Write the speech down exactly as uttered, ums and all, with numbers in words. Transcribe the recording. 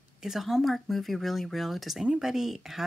Is a Hallmark movie really real? Does anybody have